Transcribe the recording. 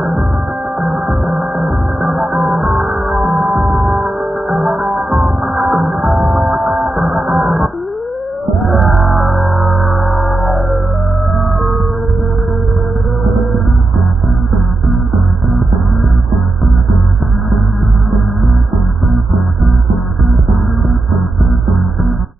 (no speech)